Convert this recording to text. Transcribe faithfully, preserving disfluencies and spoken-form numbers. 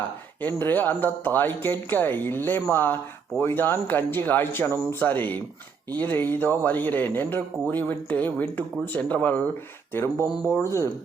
என்று அந்த தாய் கேட்க, இல்லைம்மா, போய்தான் கஞ்சி காய்ச்சணும். சரி இரு, இதோ வருகிறேன் என்று கூறிவிட்டு வீட்டுக்குள் சென்றவள் திரும்பும் பொழுது.